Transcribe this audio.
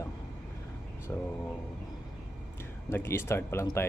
So nag-i-start pa lang tayo.